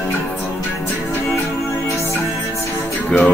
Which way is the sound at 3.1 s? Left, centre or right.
Centre.